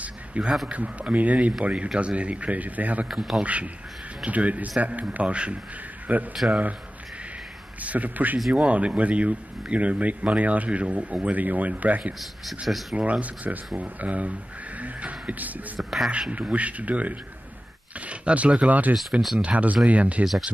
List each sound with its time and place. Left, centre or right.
0.0 s a sound: right
0.7 s speech: right
3.1 s a man's voice: centre
3.4 s speech: right
7.8 s speech: right